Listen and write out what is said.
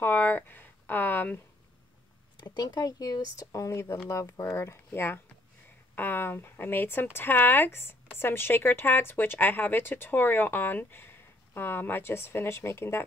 Heart. I think I used only the love word. Yeah. I made some tags, some shaker tags, which I have a tutorial on. I just finished making that.